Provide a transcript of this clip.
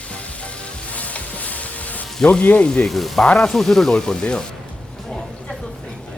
여기에 이제 그 마라 소스를 넣을 건데요.